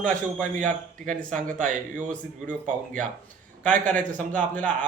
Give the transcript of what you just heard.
असे उपाय मी या ठिकाणी सांगत आहे. व्यवस्थित व्हिडिओ पाहून घ्या. काय करायचं, समजा आपल्याला